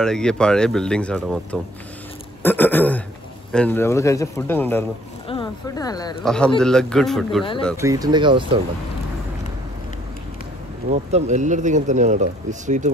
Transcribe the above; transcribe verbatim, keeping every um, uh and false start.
പഴകിയ പഴയ ബിൽഡിങ്സ് ആട്ടോ മൊത്തം. നമ്മൾ കഴിച്ച ഫുഡ് എങ്ങനെ ഉണ്ടായിരുന്നു? ഫുഡ് നല്ലായിരുന്നു. അൽഹംദുലില്ലാ, good food, good food. സ്ട്രീറ്റിന്റെ ഒക്കെ അവസ്ഥ ഉണ്ടോ? മൊത്തം എല്ലായിടത്തും ഇങ്ങനെ തന്നെയാണ് കേട്ടോ ഈ സ്ട്രീറ്റ്.